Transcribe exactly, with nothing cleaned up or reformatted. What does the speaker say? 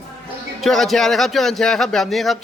ช่วยกันแชร์เลยครับ ช่วยกันแชร์ครับแบบนี้ครับ